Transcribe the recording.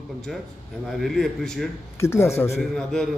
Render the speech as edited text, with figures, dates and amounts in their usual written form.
Panchayat and I really appreciate. कितले आसा अशे? There is another.